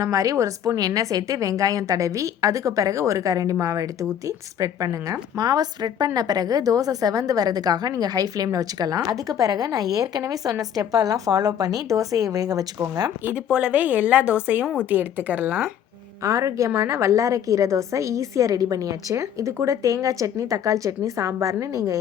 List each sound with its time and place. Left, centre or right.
0.0 s a woman's voice: right
5.4 s a woman's voice: right
13.3 s speech: centre
16.2 s a woman's voice: right